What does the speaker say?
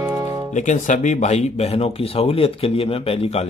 लेकिन सभी भाई बहनों की सहूलियत के लिए मैं पहली।